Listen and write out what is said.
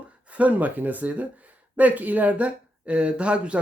Fön makinesiydi. Belki ileride daha güzel.